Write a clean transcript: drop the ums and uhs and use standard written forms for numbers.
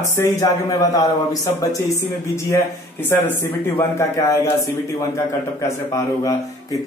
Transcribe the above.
से ही जाके मैं बता रहा हूँ, अभी सब बच्चे इसी में बिजी है कि सर CBT 1 का क्या आएगा, CBT 1 का कटऑफ कैसे पार होगा,